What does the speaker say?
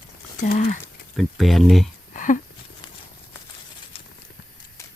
จ้า เป็นแปลนเลย